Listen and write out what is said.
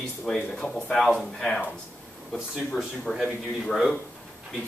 Piece that weighs a couple thousand pounds with super, super heavy duty rope.